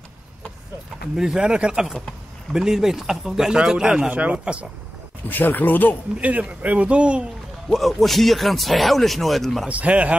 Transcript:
بالليل فعلا كنقفقف بالليل بيت نقفقف كاع اللي تطلع النهار قصر. مشى لك الوضوء؟ الوضوء. واش هي كانت صحيحه ولا شنو هذه المرأة؟ صحيحه.